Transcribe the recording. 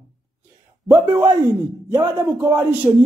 Bobi Wine yabadde mu coalition.